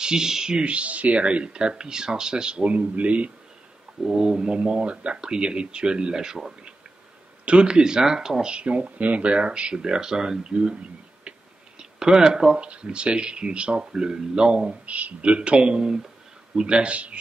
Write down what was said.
Tissus serrés, tapis sans cesse renouvelés au moment de la prière rituelle de la journée. Toutes les intentions convergent vers un lieu unique. Peu importe qu'il s'agisse d'une simple lance, de tombe ou d'institution.